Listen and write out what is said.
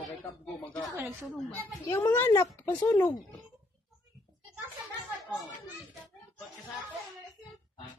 Yung mga anak, pasunog.